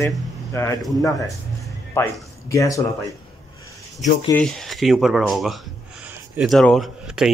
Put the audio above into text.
ढूंढना है pipe, gas वाला पाइप, जो कि कहीं ऊपर पड़ा होगा, इधर और कहीं।